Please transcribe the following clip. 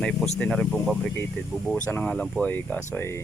May poste na rin pong fabricated. Bubuhusan na nga lang po ay kaso ay.